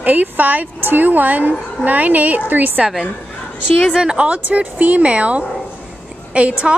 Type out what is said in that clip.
A5219837. She is an altered female, a tall